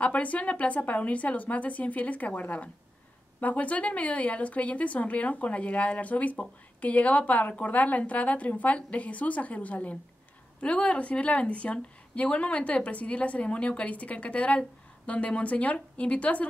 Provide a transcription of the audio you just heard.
Apareció en la plaza para unirse a los más de 100 fieles que aguardaban. Bajo el sol del mediodía, los creyentes sonrieron con la llegada del arzobispo, que llegaba para recordar la entrada triunfal de Jesús a Jerusalén. Luego de recibir la bendición, llegó el momento de presidir la ceremonia eucarística en catedral, donde Monseñor invitó a hacer